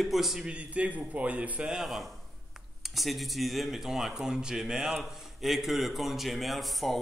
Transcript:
Possibilités que vous pourriez faire, c'est d'utiliser, mettons, un compte Gmail et que le compte Gmail.